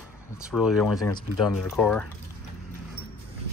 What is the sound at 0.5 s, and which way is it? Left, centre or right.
Speech, centre.